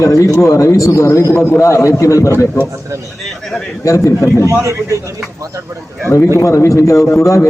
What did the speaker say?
ರವಿಕುಮಾರ್ ಕೂಡ ವೇದಿಕೆ ಮೇಲೆ ಬರಬೇಕು. ಕರಿತೀನಿ, ಕರಿತೀನಿ. ರವಿಕುಮಾರ್, ರವಿಶಂಕರ್ ಅವರು ಕೂಡ.